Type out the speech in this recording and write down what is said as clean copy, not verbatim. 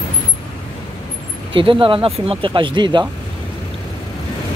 إذن رانا في منطقة جديدة.